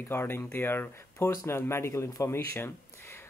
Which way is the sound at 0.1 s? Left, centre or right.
Left.